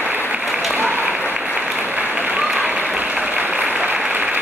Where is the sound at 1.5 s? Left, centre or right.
Centre.